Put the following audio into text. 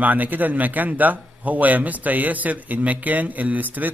معنى كده المكان ده هو يا مستر ياسر المكان اللي straight.